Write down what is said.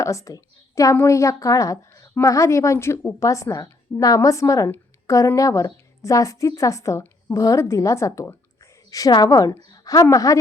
असते. त्यामुळे या काळात महादेवांची उपासना, नामस्मरण करण्यावर जास्तीत जास्त भर दिला जातो. श्रावण हा.